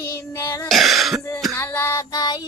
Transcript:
மேல இருந்து நல்லா தாய்.